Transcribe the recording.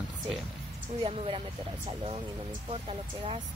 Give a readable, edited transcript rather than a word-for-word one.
Sí. Un día me voy a meter al salón y no me importa lo que gaste.